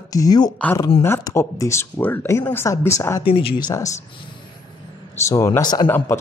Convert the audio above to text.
You are not of this world. Ayun ang sabi sa atin ni Jesus. So, nasaan na ang